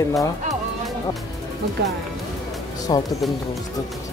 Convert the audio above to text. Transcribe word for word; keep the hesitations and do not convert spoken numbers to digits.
No? Oo. Magkano? Salted and roasted.